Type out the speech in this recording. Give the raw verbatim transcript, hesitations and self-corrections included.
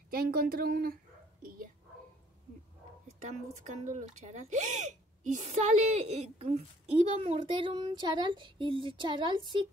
Ya encontró una y ya. Están buscando los charales. Y sale, eh, iba a morder un charal y el charal sí.